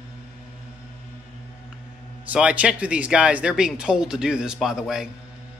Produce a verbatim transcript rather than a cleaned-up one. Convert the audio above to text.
So I checked with these guys. They're being told to do this, by the way.